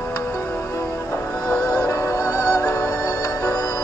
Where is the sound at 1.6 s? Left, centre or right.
Left.